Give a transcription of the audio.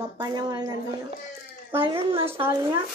Bapaknya warna biru. Kalian masalahnya.